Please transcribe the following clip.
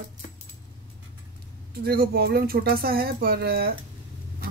तो देखो प्रॉब्लम छोटा सा है पर।